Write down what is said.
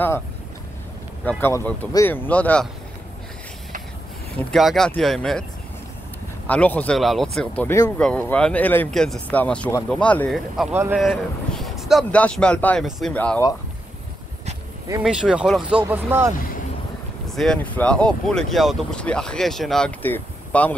גם כמה דברים טובים, לא יודע. התגעגעתי האמת. אני לא חוזר להעלות סרטונים כמובן, אלא אם כן זה סתם משהו רנדומלי, אבל סתם דש מ-2024. אם מישהו יכול לחזור בזמן, זה יהיה נפלא. או, בול הגיע האוטובוס שלי אחרי שנהגתי פעם.